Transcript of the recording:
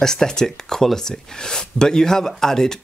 aesthetic quality. But you have added